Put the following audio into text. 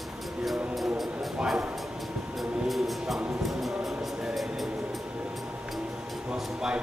Que é um pai também para muitos que considera ele nosso pai.